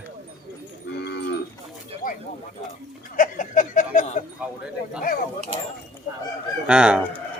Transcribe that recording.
อ้าว